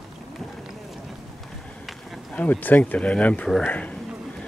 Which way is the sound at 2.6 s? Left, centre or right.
Centre.